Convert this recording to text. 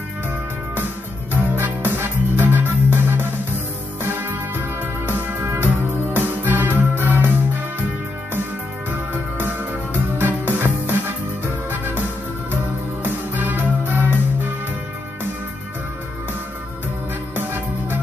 (no speech)